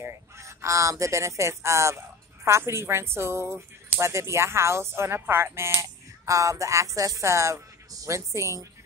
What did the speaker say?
The benefits of property rentals, whether it be a house or an apartment, the access to renting.